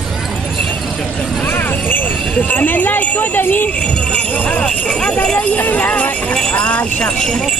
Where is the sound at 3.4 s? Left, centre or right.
Left.